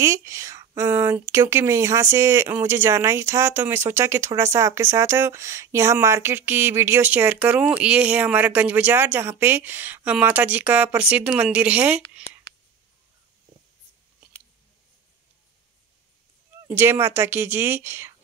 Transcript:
क्योंकि मैं यहाँ से मुझे जाना ही था, तो मैं सोचा कि थोड़ा सा आपके साथ यहाँ मार्केट की वीडियो शेयर करूँ। ये है हमारा गंज बाज़ार, जहाँ पे माता जी का प्रसिद्ध मंदिर है। जय माता की जी।